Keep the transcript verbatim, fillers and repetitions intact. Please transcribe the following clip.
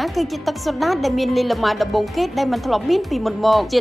គឺជាទឹកសូដាដែលមានលាយល្បាយដំបូងគេដែលមិនធ្លាប់មានពីមុនមក។ ជា